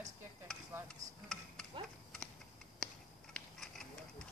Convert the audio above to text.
Kiektais laiks. What?